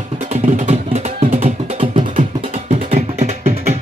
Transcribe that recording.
(no speech)